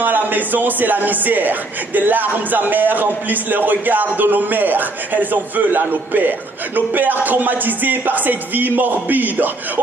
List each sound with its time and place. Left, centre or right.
0.0 s speech: right